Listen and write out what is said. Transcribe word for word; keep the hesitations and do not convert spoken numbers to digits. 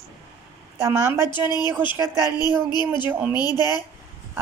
तमाम बच्चों ने ये खुशखत कर ली होगी, मुझे उम्मीद है।